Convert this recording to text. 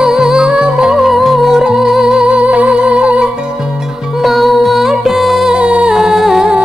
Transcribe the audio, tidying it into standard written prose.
Mawa.